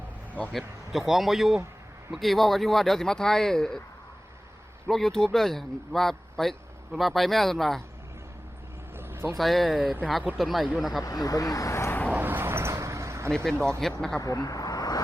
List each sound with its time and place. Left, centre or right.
0.5 s speech: centre
4.9 s speech: centre
9.0 s vehicle: right
9.4 s speech: centre
11.0 s speech: left
11.7 s vehicle: left
12.1 s vehicle: right
13.3 s speech: centre
14.2 s speech: left